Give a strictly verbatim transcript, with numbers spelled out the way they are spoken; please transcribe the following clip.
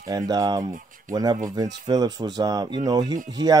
And um, whenever Vince Phillips was, um, you know, he, he had.